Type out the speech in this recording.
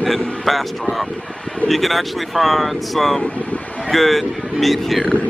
In Bastrop, you can actually find some good meat here.